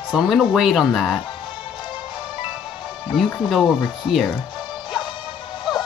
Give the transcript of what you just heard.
So I'm gonna wait on that. You can go over here.